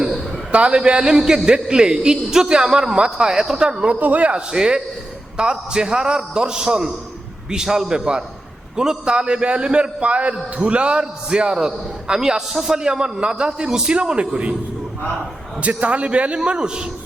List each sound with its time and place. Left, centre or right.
0.5 s a man's voice: right
4.0 s a man's voice: right
4.4 s a man's voice: centre
15.6 s a man's voice: right